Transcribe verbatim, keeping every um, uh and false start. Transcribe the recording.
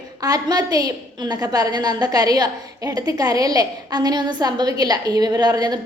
ആത്മഹത്യ ചെയ്യും എന്നൊക്കെ പറഞ്ഞ് നന്ദ കരയുക. ഏട്ടത്തി കരയല്ലേ, അങ്ങനെയൊന്നും സംഭവിക്കില്ല. ഈ വിവരം അറിഞ്ഞതും.